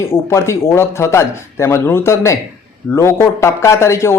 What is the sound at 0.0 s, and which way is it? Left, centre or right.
A man's voice, left.